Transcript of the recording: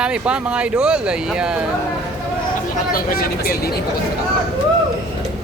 Marami pa mga idol. Ayan. Lahat ng remaining PLDT bukod sa.